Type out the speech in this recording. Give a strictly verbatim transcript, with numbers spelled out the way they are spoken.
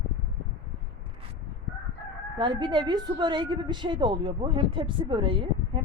Yani bir nevi su böreği gibi bir şey de oluyor bu. Hem tepsi böreği hem